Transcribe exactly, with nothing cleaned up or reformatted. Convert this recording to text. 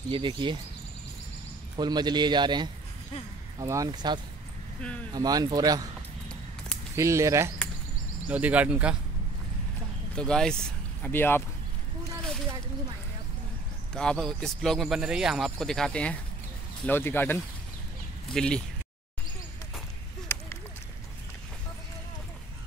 ये देखिए फुल मजे लिए जा रहे हैं अमान के साथ। अमान पूरा फील ले रहा है लोधी गार्डन का। तो गाइस अभी आप पूरा लोधी गार्डन घुमाएंगे आपको। तो आप इस ब्लॉग में बने रहिए, हम आपको दिखाते हैं लोधी गार्डन दिल्ली।